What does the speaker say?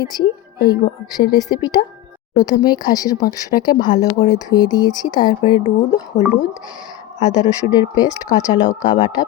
এই মাংসের রেসিপিটা। প্রথমে খাসির মাংসটাকে ভালো করে ধুয়ে দিয়েছি, তারপরে নুন, হলুদ, আদা রসুনের পেস্ট, কাঁচা লঙ্কা বাটা।